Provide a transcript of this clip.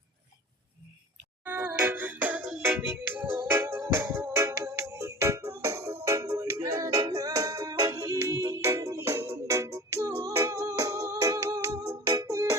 Pag-ibig mo. Wala nang mahihiling ko.